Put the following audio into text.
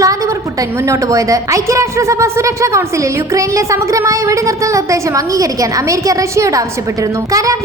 Vladimir Putin മുന്നോട്ട് പോയത്. ഐക്യരാഷ്ട്രസഭ സുരക്ഷാ കൗൺസിലിൽ യുക്രൈനിലെ സമഗ്രമായ വെടിനിർത്തൽ നിർദ്ദേശം അംഗീകരിക്കാൻ അമേരിക്ക റഷ്യയോട് ആവശ്യപ്പെട്ടിരുന്നു. കര,